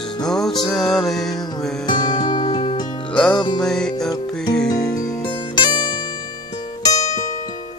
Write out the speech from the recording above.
There's no telling where love may appear.